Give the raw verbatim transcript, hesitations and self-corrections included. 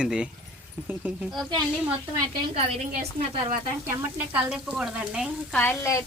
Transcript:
Okay అండి, మొత్తం అయితే ఇంకా ఆ విధంగా వేసుకున్న తర్వాత ఎమ్మటనే కలదిప్పకూడదండి. కాయలు.